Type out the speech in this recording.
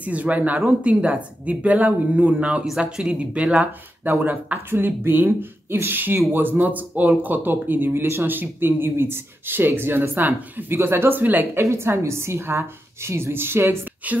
Is right now, I don't think that the Bella we know now is actually the Bella that would have actually been if she was not all caught up in the relationship thingy with Sheggz, you understand? Because I just feel like every time you see her, she's with Sheggz. She